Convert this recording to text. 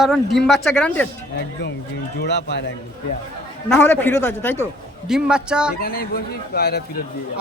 কারণ ডিম বাচ্চা গ্যারান্টেড? একদম জোড়া পায়রা, একদম পেয়ার। না হলে ফেরত আছে, তাই তো? ডিম বাচ্চা। এখানেই বসি, পায়রা ফেরত দিয়ে যাবে।